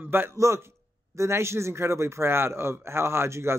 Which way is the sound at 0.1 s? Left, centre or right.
Right.